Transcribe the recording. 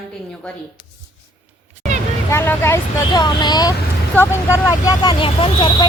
Continue કરીએ. ચાલો guys, તો જો અમે શોપિંગ કરવા ગયા હતા ને પંચર.